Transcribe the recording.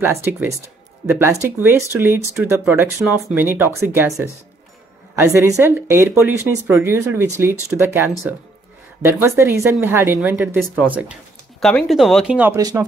Plastic waste. The plastic waste leads to the production of many toxic gases. As a result, air pollution is produced, which leads to the cancer. That was the reason we had invented this project. Coming to the working operation of